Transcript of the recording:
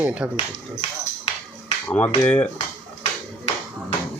ঠাকুর করতে? আমাদের।